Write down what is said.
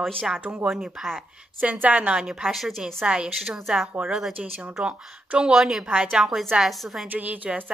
一下中国女排。现在呢，女排世锦赛也是正在火热的进行中。中国女排将会在1/4决赛。